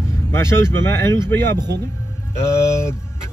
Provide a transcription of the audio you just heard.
Maar zo is het bij mij. En hoe is het bij jou begonnen?